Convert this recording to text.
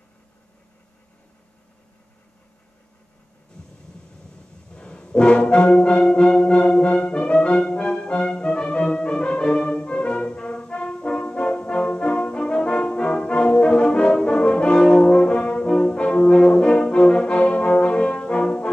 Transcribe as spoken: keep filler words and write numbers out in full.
(no speech)